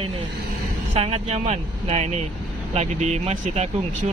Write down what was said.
Ini sangat nyaman. Nah, ini lagi di Masjid Agung.